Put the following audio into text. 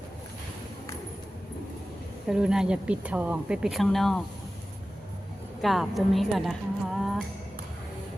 กรุณาอย่าปิดทองไปปิดข้างนอก กราบตรงนี้ก่อนนะคะ